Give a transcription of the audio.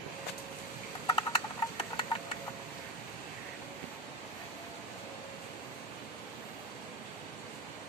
(no speech)